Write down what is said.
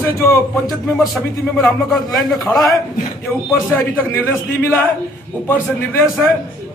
जो पंचायत मेंबर, समिति मेंबर हम लोग का लाइन में खड़ा है, ये ऊपर से अभी तक निर्देश नहीं मिला है। ऊपर से निर्देश है।